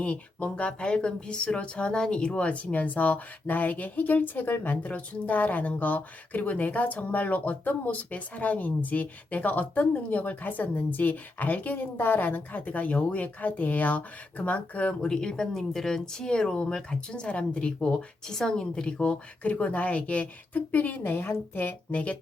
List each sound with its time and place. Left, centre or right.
0.0 s speech: left
21.9 s speech: left